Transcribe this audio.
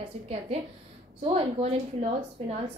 Acid कहते हैं। So alcohol and phenols.